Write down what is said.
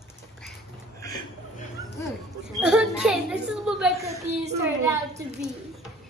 Okay, this is what my cookies turned out to be.